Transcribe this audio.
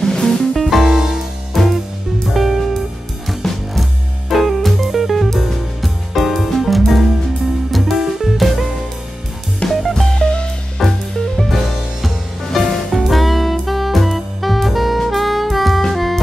(no speech)